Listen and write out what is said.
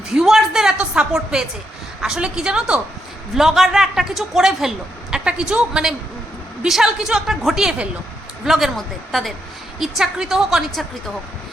ভিউয়ার্সদের এত সাপোর্ট পেয়েছে। আসলে কি জানো তো, ব্লগাররা একটা কিছু করে ফেললো, একটা কিছু মানে বিশাল কিছু একটা ঘটিয়ে ফেললো ব্লগের মধ্যে, তাদের ইচ্ছাকৃত হোক অনিচ্ছাকৃত হোক।